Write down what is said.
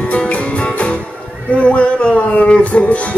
When I first